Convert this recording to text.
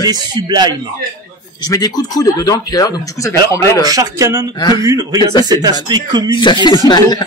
Il est sublime. Je mets des coups de coude dedans depuis l'heure, donc du coup ça fait trembler le. Shark Cannon commune, regardez cet aspect commune. Ça fait mal.